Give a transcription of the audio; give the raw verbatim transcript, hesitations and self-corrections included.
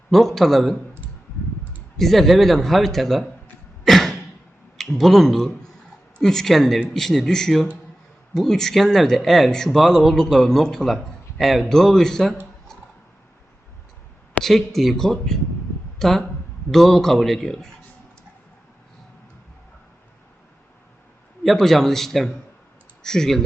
Noktaların bize verilen haritada bulunduğu üçgenlerin içine düşüyor. Bu üçgenlerde eğer şu bağlı oldukları noktalar eğer doğruysa çektiği kod da doğru kabul ediyoruz. Yapacağımız işlem şu şekilde.